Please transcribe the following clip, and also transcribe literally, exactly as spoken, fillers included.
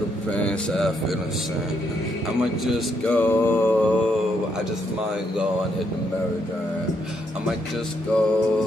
The pain, sad feeling sink. I might just go, I just might go and hit the Mary Jane. I might just go.